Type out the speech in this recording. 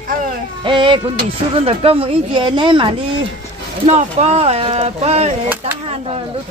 Ê, cũng đi xuống được có một ít gì này mà đi nó có ta han thôi.